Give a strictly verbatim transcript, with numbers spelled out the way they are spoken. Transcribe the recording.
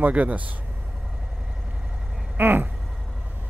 My goodness. Mm.